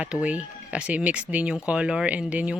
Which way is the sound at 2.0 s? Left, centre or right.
Right.